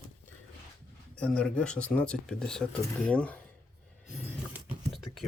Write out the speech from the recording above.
НРГ 1651. Ось такий.